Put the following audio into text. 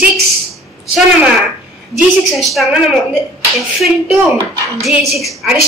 6. So நம்ம G6 அடிச்சிட்டாங்க. நம்ம வந்து F into G6.